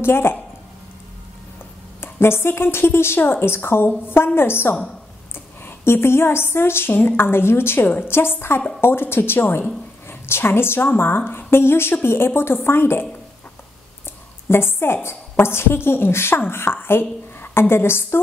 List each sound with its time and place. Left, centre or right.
0.0 s a woman's voice: left
2.0 s a woman's voice: left
14.5 s a woman's voice: left